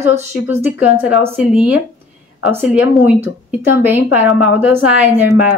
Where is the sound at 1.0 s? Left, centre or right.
Centre.